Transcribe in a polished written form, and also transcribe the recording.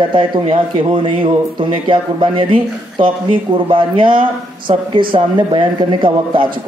जाता है तुम यहाँ के हो नहीं हो, तुमने क्या कुर्बानियाँ दी। तो अपनी कुर्बानियाँ सबके सामने बयान करने का वक्त आ चुका।